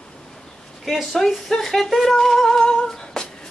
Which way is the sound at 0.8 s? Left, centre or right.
Centre.